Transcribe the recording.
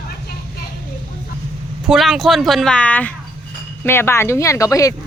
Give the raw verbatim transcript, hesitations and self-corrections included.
ผู้ลางคนเพิ่นว่า แม่บ้านอยู่เฮียนก็บ่เฮ็ด